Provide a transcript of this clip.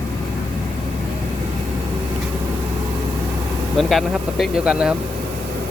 เหมือนกันนะครับ สเปคเดียวกันนะครับ